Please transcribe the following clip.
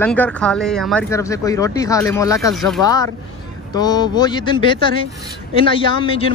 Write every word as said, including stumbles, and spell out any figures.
लंगर खा ले, हमारी तरफ से कोई रोटी खा ले, मौला का ज़वार, तो वो ये दिन बेहतर है। इन अयाम में जिन।